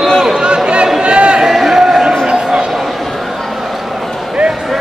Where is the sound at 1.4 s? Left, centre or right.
Centre.